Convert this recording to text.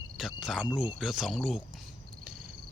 จาก3ลูกเหลือ2ลูก